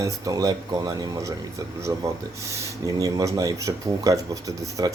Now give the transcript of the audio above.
Gęstą, lepką, ona nie może mieć za dużo wody. Nie można jej przepłukać, bo wtedy straci.